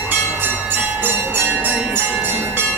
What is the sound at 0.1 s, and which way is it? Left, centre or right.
Bell, right.